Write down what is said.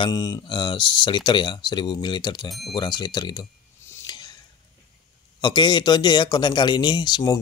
Seliter ya, 1000 ml tuh ya, ukuran seliter gitu. Oke, itu aja ya konten kali ini. Semoga